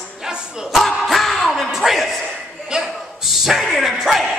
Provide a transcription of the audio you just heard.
Locked down in prison. Singing and praying.